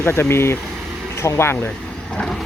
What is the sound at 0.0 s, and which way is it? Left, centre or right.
Speech, left.